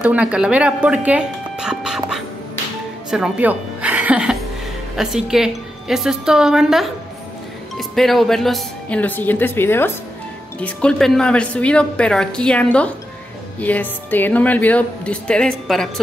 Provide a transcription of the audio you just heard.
Una calavera porque se rompió. Así que eso es todo, banda. Espero verlos en los siguientes videos. Disculpen no haber subido, pero aquí ando. Y no me olvido de ustedes para absolutamente.